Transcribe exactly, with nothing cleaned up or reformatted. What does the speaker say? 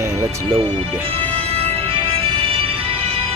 And let's load.